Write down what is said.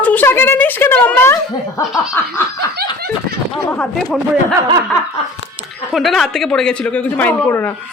চুষা কেটে নিস কেন মাম্মা? আমার হাত থেকে ফোন পড়ে যাচ্ছে। ফোনটা না হাত থেকে পড়ে গেছিলো, কেউ কিছু মাইন্ড করো না।